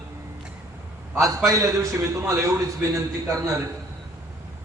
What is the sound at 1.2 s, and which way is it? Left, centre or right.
A man's voice, right.